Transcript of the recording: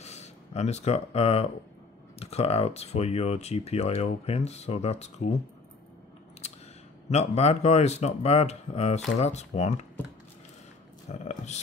And it's got the cutouts for your GPIO pins, so that's cool. Not bad, guys, not bad. So that's one. Just